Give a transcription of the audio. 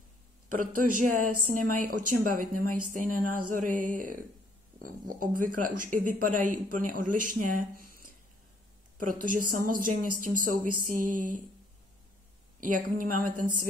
Protože si nemají o čem bavit, nemají stejné názory, obvykle už i vypadají úplně odlišně, protože samozřejmě s tím souvisí, jak vnímáme ten svět.